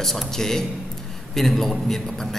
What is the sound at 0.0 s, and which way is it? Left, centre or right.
A man's voice, centre.